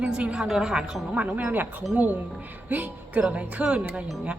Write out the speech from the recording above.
จุลินทรีย์ทางเดินอาหารของน้องหมาน้องแมวเนี่ยเขางงเฮ้ยเกิดอะไรขึ้นอะไรอย่างเงี้ย